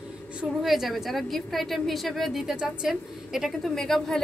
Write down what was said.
শুরু হয়ে যাবে। যারা গিফট আইটেম হিসেবে দিতে চাচ্ছেন, এটা কিন্তু মেগা।